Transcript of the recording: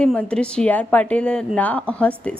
મંત્રી C R પાટીલના હસ્તે.